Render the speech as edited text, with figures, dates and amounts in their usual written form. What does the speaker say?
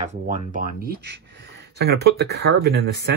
Have one bond each. So I'm going to put the carbon in the center.